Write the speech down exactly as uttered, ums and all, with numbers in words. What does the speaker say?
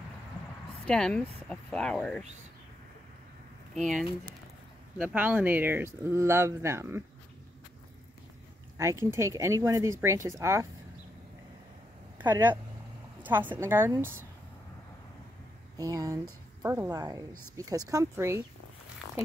Stems of flowers. And the pollinators love them. I can take any one of these branches off, cut it up, toss it in the gardens, and fertilize, because comfrey